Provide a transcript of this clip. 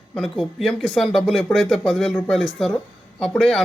మనకు పిఎం కిసాన్ డబ్బులు ఎప్పుడైతే 10,000 రూపాయలు ఇస్తారో అప్పుడే.